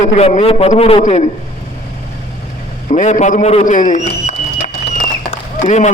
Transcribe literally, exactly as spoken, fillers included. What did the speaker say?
మే పదమూడవ తేదీ మే పదమూడవ తేదీ ఇది మన.